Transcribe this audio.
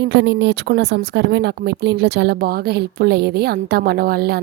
ఇంట్లో నేను నేర్చుకున్న సంస్కారమే నాకు మెట్లింట్లో చాలా బాగా హెల్ప్ఫుల్ అయ్యేది. అంతా మన వాళ్ళే.